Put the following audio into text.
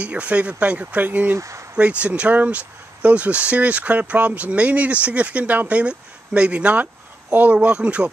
Your favorite bank or credit union rates and terms. Those with serious credit problems may need a significant down payment, maybe not. All are welcome to